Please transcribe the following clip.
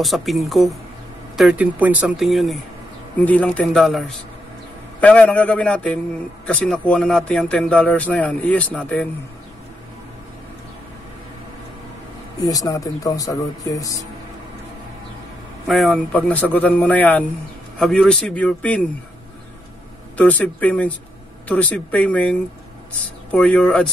Sa PIN ko. 13 point something yun eh. Hindi lang $10. Kaya ngayon, ang gagawin natin, kasi nakuha na natin yung $10 na yan, yes natin. Yes natin to, sagot yes. Ngayon, pag nasagutan mo na yan, have you received your PIN? To receive payments for your ads.